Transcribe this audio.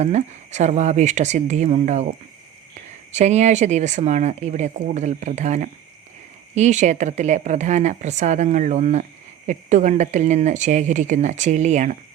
വന്ന് സർവാഭീഷ്ട സിദ്ധിയുമുണ്ടാകും. ശനിയാഴ്ച ദിവസമാണ് ഇവിടെ കൂടുതൽ പ്രധാനം. ഈ ക്ഷേത്രത്തിലെ പ്രധാന പ്രസാദങ്ങളിലൊന്ന് എട്ടുകണ്ടത്തിൽ നിന്ന് ശേഖരിക്കുന്ന ചെളിയാണ്.